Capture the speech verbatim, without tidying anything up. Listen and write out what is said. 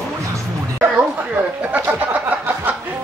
Hoog.